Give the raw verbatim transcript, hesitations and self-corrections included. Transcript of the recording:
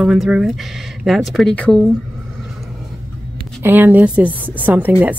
Going through it. That's pretty cool. And this is something that's